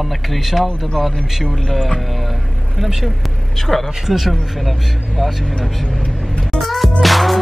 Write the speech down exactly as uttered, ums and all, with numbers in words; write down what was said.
كريشه ودابا غادي نمشيو ل فين نمشيو؟ شكون عرف؟ نشوفو فين نمشيو، ما عرفتش فين نمشيو.